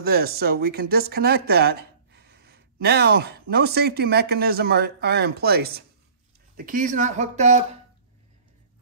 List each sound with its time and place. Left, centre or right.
0.0 s speech: right